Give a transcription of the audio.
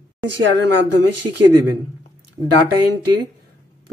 শেয়ারের মাধ্যমে শিখিয়ে দেবেন। Data entry.